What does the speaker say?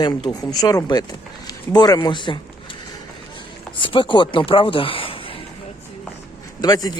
Духом. Що робити? Боремося. Спекотно, правда? 28.